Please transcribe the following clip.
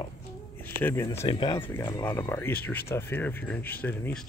It should be in the same path. We got a lot of our Easter stuff here if you're interested in Easter.